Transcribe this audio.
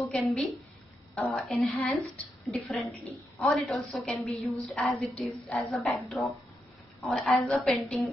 Can be enhanced differently, or it also can be used as it is, as a backdrop or as a painting.